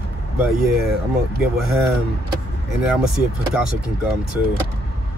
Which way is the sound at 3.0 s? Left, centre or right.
Centre.